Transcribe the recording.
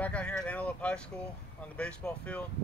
Back out here at Antelope High School on the baseball field.